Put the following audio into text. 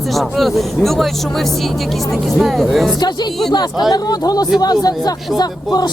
Це ж думають, що ми всі якісь такі, знаєте. Скажіть, будь ласка, народ голосував за Порошенка.